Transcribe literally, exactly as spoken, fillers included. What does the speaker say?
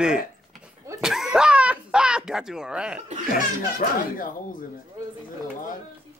It. Got you a rat. Why you got holes in it? Is it alive?